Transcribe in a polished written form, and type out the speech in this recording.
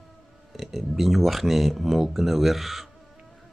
Bi ñu wax ne moo gën a wér.